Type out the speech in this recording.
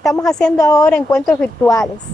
Estamos haciendo ahora encuentros virtuales.